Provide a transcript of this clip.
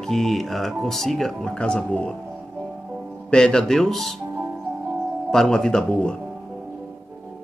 Que consiga uma casa boa. Pede a Deus para uma vida boa.